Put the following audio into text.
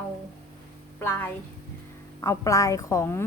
เอาปลายของ